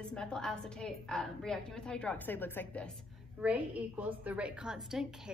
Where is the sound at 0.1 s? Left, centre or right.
Centre.